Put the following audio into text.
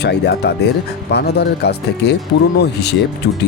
ব্যবসায়ীরা তাদের পাওনাদারের কাছ থেকে পুরনো হিসেব চুটিয়ে।